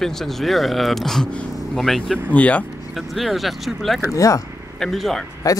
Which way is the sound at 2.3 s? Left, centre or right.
Left.